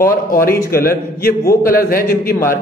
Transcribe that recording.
और orange colour, ये वो कलर्स हैं जिनकी मार्केट।